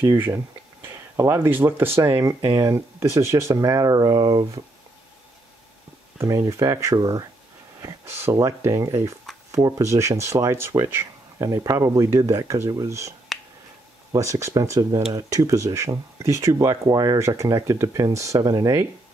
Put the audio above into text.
Fusion. A lot of these look the same, and this is just a matter of the manufacturer selecting a 4-position slide switch, and they probably did that because it was less expensive than a 2-position. These two black wires are connected to pins 7 and 8.